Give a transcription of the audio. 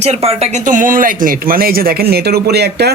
নিচের পার্টটা কিন্তু মুনলাইট নেট, মানে এই যে দেখেন নেটের উপরে একটা।